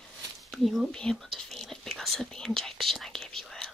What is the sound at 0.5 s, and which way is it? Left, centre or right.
Whispering, centre.